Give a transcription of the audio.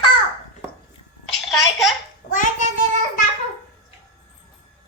काय का? गोळ्याचा दिवस दाखव.